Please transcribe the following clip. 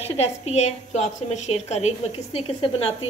Recipe है जो आपसे मैं शेयर कर रही हूँ, मैं किस तरीके से बनाती हूँ।